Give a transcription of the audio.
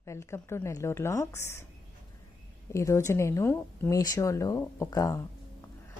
Welcome to Nellore vlogs. ఈరోజు నేను మీషోలో ఒక